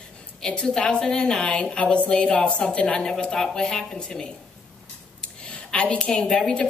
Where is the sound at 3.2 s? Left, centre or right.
Centre.